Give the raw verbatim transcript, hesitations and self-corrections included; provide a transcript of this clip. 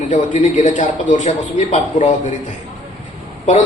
वतीने गेल्या चार पाच वर्षापासून मी पाठपुरावा करीत आहे. परंतु.